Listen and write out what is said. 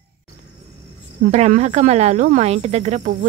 బ్రహ్మకమలాలు మా ఇంటి దగ్గర పువ్వు.